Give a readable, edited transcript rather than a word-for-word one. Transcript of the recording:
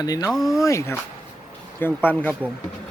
น้อยๆครับ เครื่องปั่นครับผม